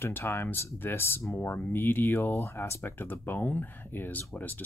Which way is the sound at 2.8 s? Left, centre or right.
Left.